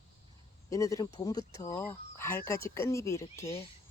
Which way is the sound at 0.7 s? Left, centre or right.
Centre.